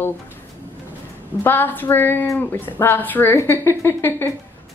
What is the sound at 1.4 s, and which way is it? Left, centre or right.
A woman's voice, left.